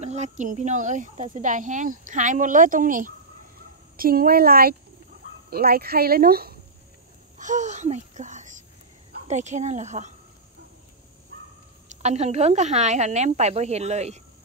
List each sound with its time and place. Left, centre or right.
0.0 s speech: right
11.9 s speech: right